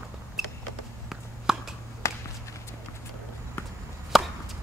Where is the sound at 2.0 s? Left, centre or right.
Left.